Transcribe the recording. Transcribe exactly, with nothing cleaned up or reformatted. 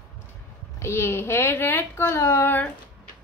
ये है red colour.